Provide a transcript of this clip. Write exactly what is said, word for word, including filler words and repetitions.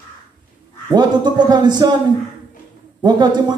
Watu tupo kanisani, wakati.